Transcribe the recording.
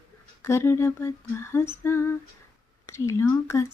గరుడ పద్మహస్త త్రిలోక.